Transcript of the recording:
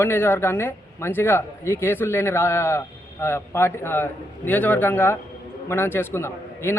నియోజకవర్గాన్ని మంచిగా ఈ కేసులు లేని పార్టీ నియోజకవర్గంగా మనం చేసుకుందాం. ఈ.